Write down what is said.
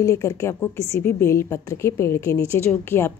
लेकर के आपको किसी भी बेलपत्र के पेड़ के नीचे, जो कि आप।